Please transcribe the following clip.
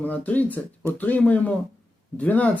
На 30, отримаємо 12.